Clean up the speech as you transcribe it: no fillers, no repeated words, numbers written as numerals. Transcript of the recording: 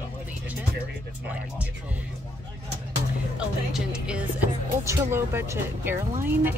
Allegiant is an ultra low budget airline.